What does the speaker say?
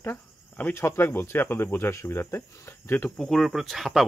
আমি ছত্রাক বলছি আপনাদের বোঝার সুবিধার্থে, যেহেতু পুকুরের উপরে ছাতা।